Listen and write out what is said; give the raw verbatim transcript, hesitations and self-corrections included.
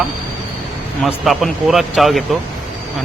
मस्त आपण कोरा चहा घेतो.